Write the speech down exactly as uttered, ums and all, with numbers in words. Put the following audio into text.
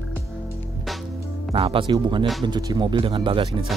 Nah, apa sih hubungannya mencuci mobil dengan bagasi Nissan?